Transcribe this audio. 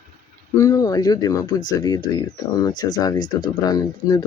Ну, а люди, мабуть, завідують, а воно ця зависть до добра не.